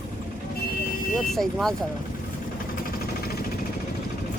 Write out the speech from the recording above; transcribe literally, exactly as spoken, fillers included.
एक साईज माल सगळा.